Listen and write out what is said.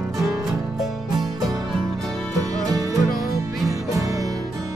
A foot all being long.